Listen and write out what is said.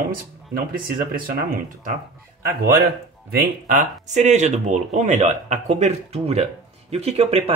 Não precisa pressionar muito, tá? Agora vem a cereja do bolo, ou melhor, a cobertura. E o que que eu preparei?